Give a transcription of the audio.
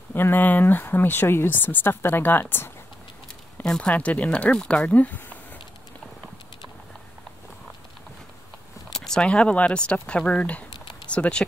And then let me show you some stuff that I got and planted in the herb garden. So I have a lot of stuff covered so the